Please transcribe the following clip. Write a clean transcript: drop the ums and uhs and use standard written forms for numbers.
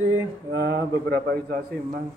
Beberapa instansi memang.